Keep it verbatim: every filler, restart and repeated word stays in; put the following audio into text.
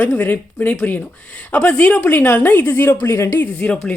வினை வினை புரியணும். அப்போ ஜீரோ புள்ளி நாலுனா இது ஜீரோ புள்ளி ரெண்டு, இது ஜீரோ புள்ளி.